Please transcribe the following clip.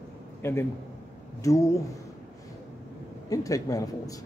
And then dual intake manifolds.